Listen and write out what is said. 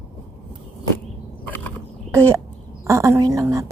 Kaya, aanuhin lang natin.